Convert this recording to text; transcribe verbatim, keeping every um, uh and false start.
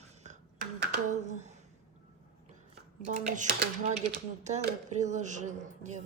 Нутеллу. Баночку, градик нутеллы приложил.